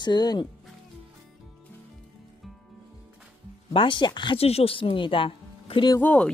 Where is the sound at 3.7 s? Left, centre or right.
Left.